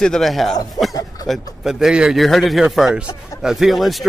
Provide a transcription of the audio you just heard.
That I have, but there you heard it here first. Thea Lindstrom.